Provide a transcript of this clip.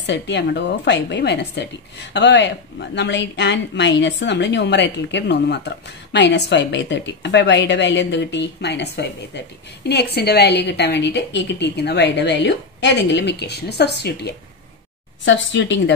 30 അങ്ങോട്ട് പോകും, 5 by -13. അപ്പോൾ നമ്മൾ ഈ ആൻഡ് മൈനസ് നമ്മൾ ന്യൂമറേറ്ററിലേക്ക് ഇടണമെന്ന് മാത്രം, -5 by 13. അപ്പോൾ വൈയുടെ വാല്യൂ എന്ത് കിട്ടി? -5 by 13. ഇനി എക്സിന്റെ വാല്യൂ കിട്ടാൻ വേണ്ടിയിട്ട് ഈ കിട്ടിയിരിക്കുന്ന വൈയുടെ വാല്യൂ ഏതെങ്കിലും ഇക്വേഷനിൽ സബ്സ്റ്റിറ്റ്യൂട്ട് ചെയ്യാം. Substituting the